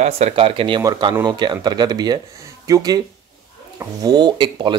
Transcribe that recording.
सरकार के नियम और कानूनों के अंतर्गत भी है, क्योंकि वो एक पॉलिसी।